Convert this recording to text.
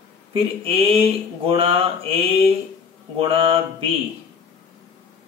फिर a गुणा a गुणा b।